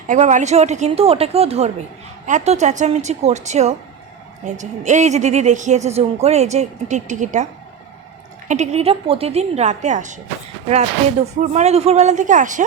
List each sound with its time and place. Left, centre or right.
0.1 s speech: right
8.4 s speech: right